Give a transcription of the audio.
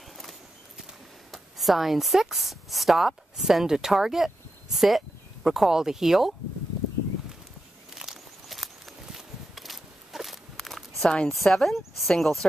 Sign 6, stop, send to target, sit, recall to heel. Sign 7, single